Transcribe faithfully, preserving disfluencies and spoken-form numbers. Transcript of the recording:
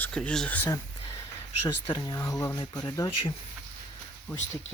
Скоріш за все, шестерня головної передачі. Ось такі.